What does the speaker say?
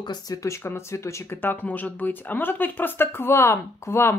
С цветочка на цветочек, и так может быть. А может быть, просто к вам.